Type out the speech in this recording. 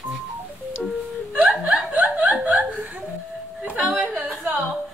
第三位选手。